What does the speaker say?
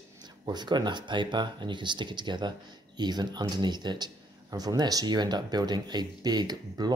Or if you've got enough paper and you can stick it together, even underneath it. And from there, so you end up building a big blob.